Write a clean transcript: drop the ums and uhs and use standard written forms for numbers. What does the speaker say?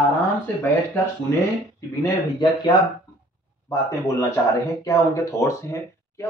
आराम से बैठकर सुने कि विनय भैया क्या बातें बोलना चाह रहे हैं, क्या उनके थॉट्स हैं, क्या।